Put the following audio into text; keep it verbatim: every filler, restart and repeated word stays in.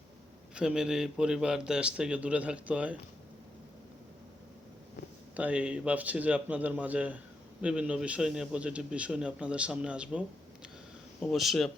Family, পরিবার, দেশ থেকে দূরে থাকতে হয়। তাই ভাবছি যে আপনাদের মাঝে বিভিন্ন বিষয় নিয়ে, পজিটিভ বিষয় নিয়ে আপনাদের সামনে আসব। অবশ্যই।